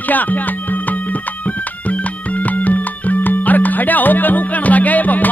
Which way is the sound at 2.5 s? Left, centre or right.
Left.